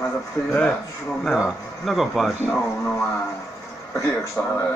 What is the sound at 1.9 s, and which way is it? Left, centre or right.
Speech, centre.